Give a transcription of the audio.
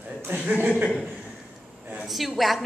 Right? And To Wagner.